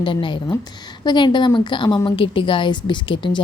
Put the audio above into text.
തന്നെയായിരുന്നു. അത് കഴിഞ്ഞിട്ട് നമുക്ക് അമ്മമ്മ കിട്ടി ഗായ്സ്, ബിസ്ക്കറ്റും.